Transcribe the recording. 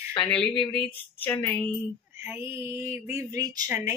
Finally we reached Chennai. Hi, we've reached Chennai.